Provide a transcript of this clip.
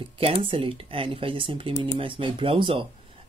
Cancel it, and if I just simply minimize my browser